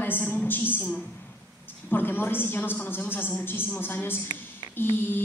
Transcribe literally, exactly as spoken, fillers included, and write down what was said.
Agradecer muchísimo, porque Morris y yo nos conocemos hace muchísimos años y